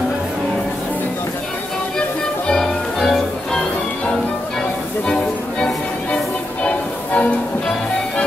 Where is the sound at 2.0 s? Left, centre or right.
Centre.